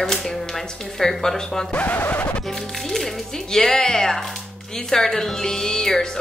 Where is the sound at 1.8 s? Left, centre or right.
Left.